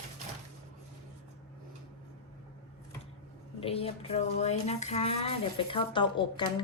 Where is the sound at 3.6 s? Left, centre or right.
Centre.